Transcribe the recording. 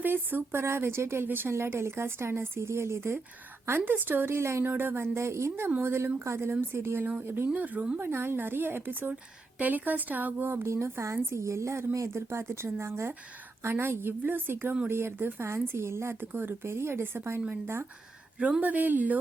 சூப்பராக விஜய் டெலிவிஷனில் டெலிகாஸ்ட் ஆன சீரியல் இது. அந்த ஸ்டோரி லைனோட வந்த இந்த மோதலும் காதலும் சீரியலும் இன்னும் ரொம்ப நாள் நிறைய எபிசோட் டெலிகாஸ்ட் ஆகும் அப்படின்னு ஃபேன்ஸ் எல்லாருமே எதிர்பார்த்துட்டு இருந்தாங்க. ஆனால் இவ்வளோ சீக்கிரம் முடியறது ஃபேன்ஸ் எல்லாத்துக்கும் ஒரு பெரிய டிசப்பாயின்மெண்ட் தான். ரொம்பவே லோ.